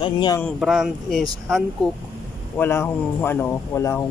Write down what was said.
Kanyang brand is Hankook. Wala hong.